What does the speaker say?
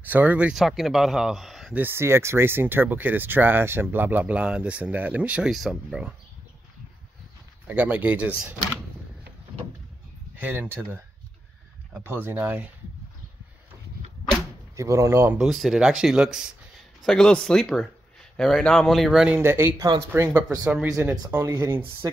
So everybody's talking about how this CXRacing turbo kit is trash and blah, blah, blah, and this and that. Let me show you something, bro. I got my gauges hidden to the opposing eye. People don't know I'm boosted. It actually looks, it's like a little sleeper. And right now I'm only running the 8-pound spring, but for some reason it's only hitting 6.